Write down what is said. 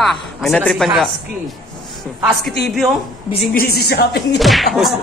May natripan ka. Husky. Husky TV oh. Busy-busy si shopping niyo.